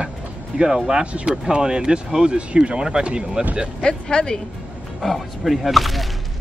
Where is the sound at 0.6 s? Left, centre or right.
Centre.